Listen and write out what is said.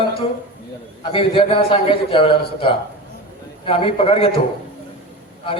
परंतु आम्ही विद्यार्थ्यांना सांगायचे त्यावेळेला सुद्धा की आम्ही पगार घेतो. आणि.